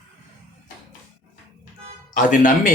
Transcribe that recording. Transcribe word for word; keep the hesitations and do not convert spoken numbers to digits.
అది నమ్మి.